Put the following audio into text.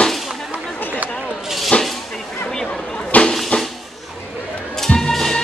O sea, no es complicado, se distribuye por todo.